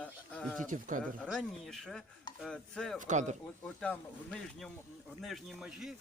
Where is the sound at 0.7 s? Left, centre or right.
Right.